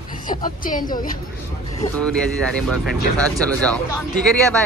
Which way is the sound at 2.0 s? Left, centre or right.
Centre.